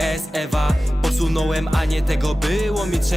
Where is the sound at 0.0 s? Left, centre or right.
Centre.